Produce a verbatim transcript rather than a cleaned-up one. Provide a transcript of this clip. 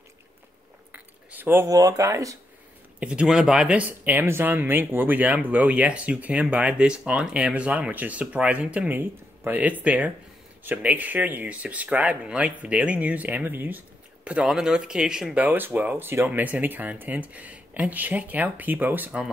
So overall, guys, if you do want to buy this, Amazon link will be down below. Yes, you can buy this on Amazon, which is surprising to me, but it's there. So make sure you subscribe and like for daily news and reviews. Put on the notification bell as well so you don't miss any content. And check out Pebos online.